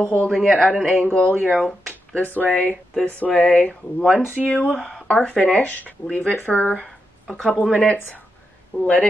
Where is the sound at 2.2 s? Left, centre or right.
Left.